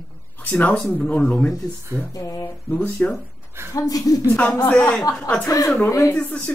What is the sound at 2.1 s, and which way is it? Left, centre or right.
Speech, left.